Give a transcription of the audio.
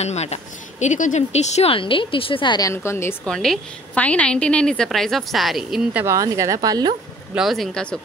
అనమాట. ఇది కొంచెం టిష్యూ అండి, టిష్యూ శారీ అనుకొని తీసుకోండి. 599 is the price of saree. ఇంత బాగుంది కదా పళ్ళు, బ్లౌజ్ ఇంకా సూపర్.